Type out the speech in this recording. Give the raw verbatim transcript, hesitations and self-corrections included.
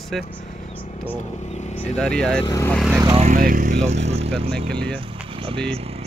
से। तो इधर ही आए थे हम अपने गांव में एक ब्लॉग शूट करने के लिए। अभी।